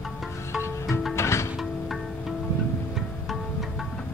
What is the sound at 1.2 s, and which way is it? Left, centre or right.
Music, left.